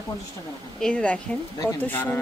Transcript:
50 টাকা রাখা যাবে। এই যে দেখেন কত।